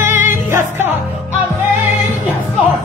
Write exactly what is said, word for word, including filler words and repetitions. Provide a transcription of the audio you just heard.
Yes, God. I made it. Yes, Lord.